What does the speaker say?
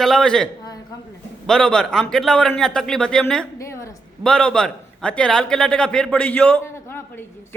ચલાવે છે? હા, કમ્પ્લીટ. બરોબર. આમ કેટલા વર્ષની આ તકલીફ હતી એમને? 2 વર્ષ. બરોબર. અત્યારે હાલ કેટલા ટકા ફેર પડી ગયો? ઘણો પડી ગયો.